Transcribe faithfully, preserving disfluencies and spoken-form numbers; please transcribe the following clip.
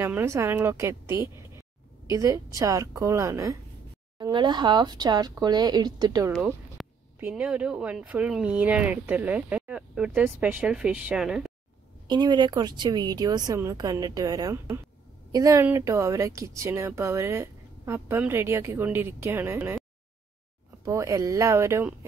നമ്മൾ സാധനങ്ങളൊക്കെ എത്തി. ഇത് ചാർക്കോളാണ്. ഞങ്ങൾ ഹാഫ് ചാർക്കോളേ എടുത്തിട്ടുള്ളൂ. പിന്നെ ഒരു വൺ ഫുൾ മീനാണ് എടുത്തുള്ളത്. ഇവിടുത്തെ സ്പെഷ്യൽ ഫിഷാണ്. ഇനി ഇവരെ കുറച്ച് വീഡിയോസ് നമ്മൾ കണ്ടിട്ട് വരാം. ഇതാണ് കേട്ടോ അവരെ കിച്ചണ്. അപ്പോൾ അവർ അപ്പം റെഡിയാക്കിക്കൊണ്ടിരിക്കുകയാണ്. അപ്പോൾ എല്ലാവരും.